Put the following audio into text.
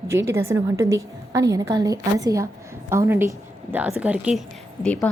ఏంటి దాసు నువ్వు అంటుంది అని వెనకాలనే అనసూయ, అవునండి దాసు గారికి దీప.